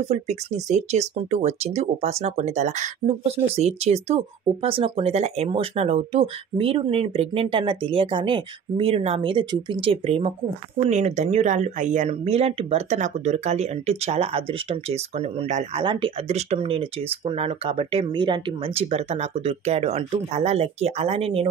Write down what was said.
Beautiful పిక్స్ని share చేసుకుంటూ వచ్చింది ఉపాసన కొణిదెల. నువ్వు షేర్ చేస్తూ ఉపాసన కొణిదెల ఎమోషనల్ అవుతూ, మీరు నేను ప్రెగ్నెంట్ అన్న తెలియగానే మీరు నా మీద చూపించే ప్రేమకు నేను ధన్యురాలు అయ్యాను. మీలాంటి భర్త నాకు దొరకాలి అంటే చాలా అదృష్టం చేసుకొని ఉండాలి. అలాంటి అదృష్టం నేను చేసుకున్నాను కాబట్టే మీలాంటి మంచి భర్త నాకు దొరికాడు అంటూ చాలా లక్కీ. అలానే నేను.